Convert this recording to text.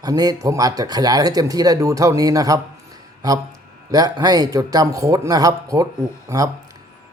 อันนี้ผมอาจจะขยายให้เต็มที่ได้ดูเท่านี้นะครับ ครับ และให้จดจำโค้ดนะครับ โค้ดอุนะครับ